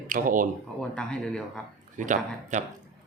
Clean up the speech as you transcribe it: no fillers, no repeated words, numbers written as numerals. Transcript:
เขาก็โอน เขาโอนตังค์ให้เร็วๆครับ คือจับ โอนตังค์ให้ จับ